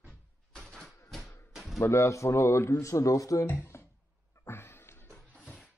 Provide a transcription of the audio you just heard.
Men lad os få noget lys og luft ind.